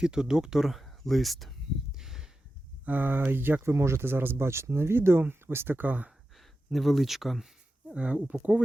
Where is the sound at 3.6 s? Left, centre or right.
Right.